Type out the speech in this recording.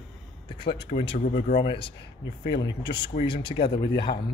The clips go into rubber grommets, and you feel them, you can just squeeze them together with your hand.